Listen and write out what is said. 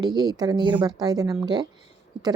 ಈ ಥರ ನೀರು ಬರ್ತಾ ಇದೆ ನಮಗೆ. ಈ ಥರ.